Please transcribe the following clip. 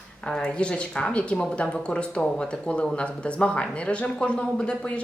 Їжачка, які ми будемо використовувати, коли у нас буде змагальний режим, кожному буде по їжачку.